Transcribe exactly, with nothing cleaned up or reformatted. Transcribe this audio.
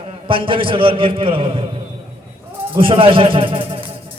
Panjabi salwar gift করা হবে, ঘোষণা এসেছে।